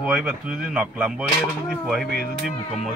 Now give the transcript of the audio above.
Fua íbattú zodi nok lamba óiyore zodi fua íbaye zodi bukor mazé.